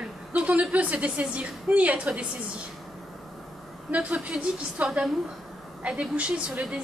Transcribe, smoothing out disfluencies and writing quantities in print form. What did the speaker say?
Dont on ne peut se dessaisir, ni être dessaisi. Notre pudique histoire d'amour a débouché sur le désir.